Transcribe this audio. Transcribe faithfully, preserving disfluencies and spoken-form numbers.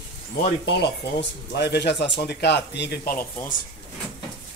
Moro em Paulo Afonso, lá é vegetação de Caatinga em Paulo Afonso.